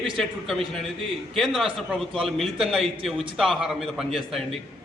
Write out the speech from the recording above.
State food commission అనేది కేంద్ర రాష్ట్ర ప్రభుత్వాలు మిళితంగా ఇచ్చే ఉచిత ఆహారం మీద పనిచేస్తాయండి.